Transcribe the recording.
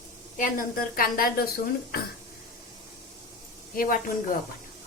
त्यानंतर कांदा लसूण हे वाटून घेऊ आपण.